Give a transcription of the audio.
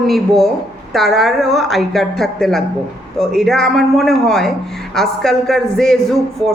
নিব, তারারও I card থাকতে লাগবো। তো এটা আমার মনে হয় আজকালকার যে যুগ।